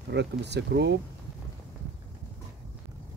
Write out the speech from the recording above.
نركب السكروب.